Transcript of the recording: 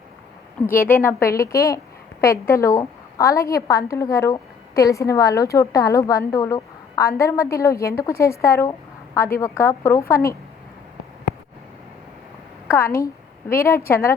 ఏదైనా పెళ్ళికే పెద్దలు అలాగే పంతులు గారు, తెలిసిన వాళ్ళు, చుట్టాలు, బంధువులు అందరి మధ్యలో ఎందుకు చేస్తారు? అది ఒక ప్రూఫ్ అని. కానీ విరాట్ చంద్ర.